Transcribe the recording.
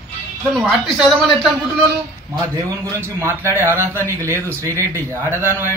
అసలు నువ్వు ఆర్టిస్ట్ అవుదామని ఎట్లా అనుకుంటున్నావు నువ్వు? మా దేవుని గురించి మాట్లాడే అర్హత నీకు లేదు శ్రీరెడ్డి. ఆడదాని.